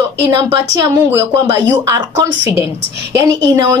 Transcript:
Inampatia Mungu ya kwamba you are confident, yani.